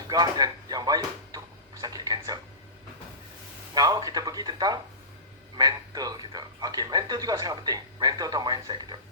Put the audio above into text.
Cegah dan yang baik untuk pesakit kanser. Now kita pergi tentang mental kita. Okay, mental juga sangat penting. Mental atau mindset kita.